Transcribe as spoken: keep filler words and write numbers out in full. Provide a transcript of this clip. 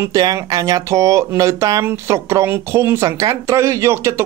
ទាំងអាជ្ញាធរនៅតាមស្រុកក្រុងឃុំសង្កាត់ត្រូវយកចិត្តទុក។